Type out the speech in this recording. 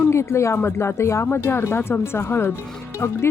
घेतलं यामधलं. आता यामध्ये अर्धा चमचा हळद, अगदी.